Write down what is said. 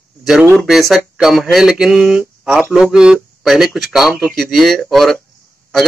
जरूर बेशक कम है, लेकिन आप लोग पहले कुछ काम तो कीजिए। और अगर।